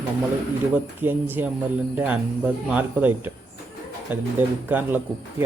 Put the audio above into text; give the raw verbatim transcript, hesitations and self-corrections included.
നമ്മൾ ഇരുപത്തിയഞ്ച് എം എല്ലിന്റെ അൻപത് നാൽപ്പത് ഐറ്റം അതിന്റെ വിൽക്കാനുള്ള കുപ്പി.